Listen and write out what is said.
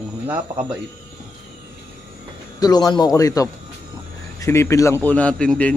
Napakabait. Tulungan mo ako rito. Silipin lang po natin din.